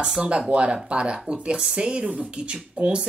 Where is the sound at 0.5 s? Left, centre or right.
Right.